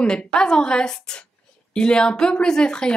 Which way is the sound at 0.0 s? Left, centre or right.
Centre.